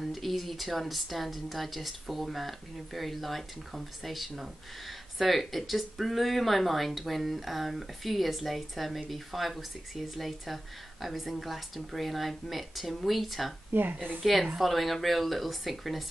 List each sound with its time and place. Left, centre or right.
0.0 s a woman's voice: centre
13.7 s a woman's voice: right
14.2 s a woman's voice: centre